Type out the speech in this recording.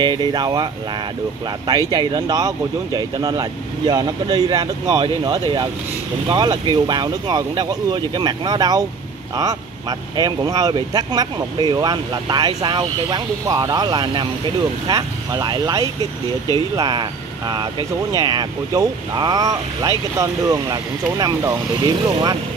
Đi đâu á là được là tẩy chay đến đó cô chú anh chị, cho nên là giờ nó có đi ra nước ngoài đi nữa thì cũng có là kiều bào nước ngoài cũng đâu có ưa gì cái mặt nó đâu. Đó, mà em cũng hơi bị thắc mắc một điều anh, là tại sao cái quán bún bò đó là nằm cái đường khác mà lại lấy cái địa chỉ là cái số nhà của chú đó, lấy cái tên đường là cũng số 5 đường địa điểm luôn anh.